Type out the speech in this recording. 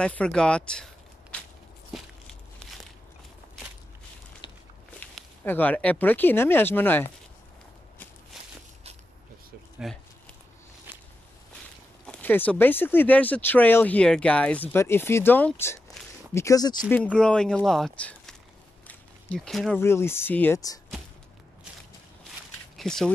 I forgot. Agora, é por aqui, não é mesmo, não é? É. Okay, so basically there's a trail here, guys, but if you don't, because it's been growing a lot, you cannot really see it. Okay, so